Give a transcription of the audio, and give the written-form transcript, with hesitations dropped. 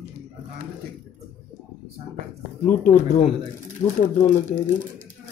Pluto drone. Pluto drone అంటే ఏది?